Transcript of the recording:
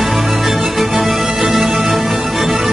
(no speech)